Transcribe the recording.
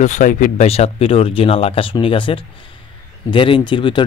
6 feet by 7 feet original আকাশমণি গাছের 1.5 ইঞ্চির ভিতর।